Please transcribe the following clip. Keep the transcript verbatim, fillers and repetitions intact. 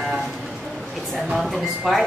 It's a mountainous part.